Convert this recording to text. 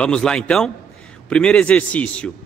Vamos lá então? Primeiro exercício.